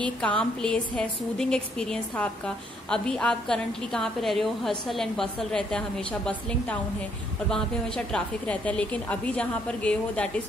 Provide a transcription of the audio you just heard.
ये काम प्लेस है, सूदिंग एक्सपीरियंस था आपका। अभी आप करंटली कहाँ पे रह रहे हो? Hustle and bustle रहता है हमेशा, बसलिंग टाउन है और वहाँ पे हमेशा ट्रैफिक रहता है। लेकिन अभी जहाँ पर गए हो that is